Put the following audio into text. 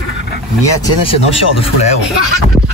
你也真的是能笑得出来哦。